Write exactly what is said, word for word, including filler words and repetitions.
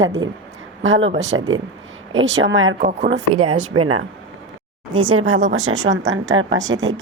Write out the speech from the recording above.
দিন, ভালোবাসা দিন। এই সময় আর কখনো ফিরে আসবে না। নিজের ভালোবাসার সন্তানটার পাশে থেকে।